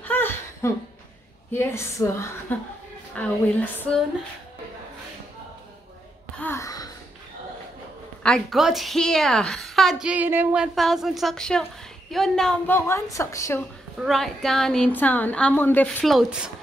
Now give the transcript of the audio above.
Yes, so I will soon. I got here at JNM 1000 Talk Show, your number one talk show right down in town. I'm on the float.